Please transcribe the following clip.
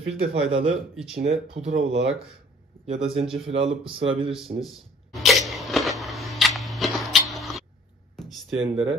Zencefil de faydalı. İçine pudra olarak ya da zencefil alıp ısırabilirsiniz. İsteyenlere.